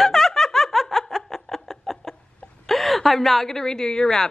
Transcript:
I'm not going to redo your wrap.